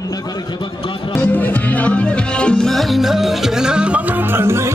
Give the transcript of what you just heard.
ነገር የበጎ።